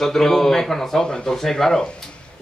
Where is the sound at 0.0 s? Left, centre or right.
Centre.